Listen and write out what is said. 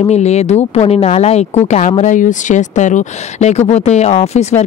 ఏమీ లేదు. పోనీ నాలా ఎక్కువ కెమెరా యూస్ చేస్తారు, లేకపోతే ఆఫీస్ వర్క్.